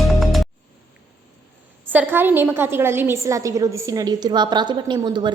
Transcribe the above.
ಸರ್ಕಾರಿ ನೇಮಕಾತಿಗಳಲ್ಲಿ ಮೀಸಲಾತಿ ವಿರೋಧಿಸಿ ನಡೆಯುತ್ತಿರುವ ಪ್ರತಿಭಟನೆ ಮುಂದುವರೆದಿದೆ.